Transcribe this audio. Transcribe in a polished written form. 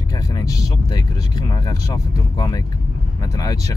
Ik kreeg ineens een stopteken, dus ik ging maar rechtsaf. En toen kwam ik met een uitzicht.